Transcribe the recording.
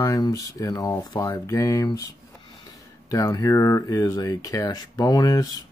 Times in all 5 games. Down here is a cash bonus.